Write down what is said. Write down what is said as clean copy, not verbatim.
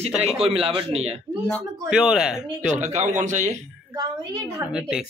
किसी तरह की कोई मिलावट नहीं है, प्योर है, प्योर। गाँव कौन सा ये? गाँव है ये ढाबी।